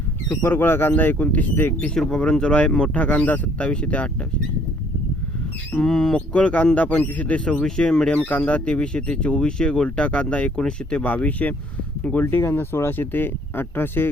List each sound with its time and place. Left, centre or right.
0.3 s speech: left
1.8 s speech: centre
5.8 s speech: centre
6.1 s speech: left
8.1 s speech: left
12.2 s speech: left